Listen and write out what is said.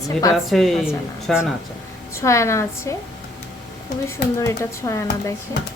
এটা আছে 6 আনা আছে। 6 আনা আছে, খুবই সুন্দর। এটা 6 আনা দেখেন।